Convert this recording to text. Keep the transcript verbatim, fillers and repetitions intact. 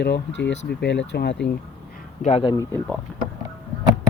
J S B pellets yung ating gagamitin po.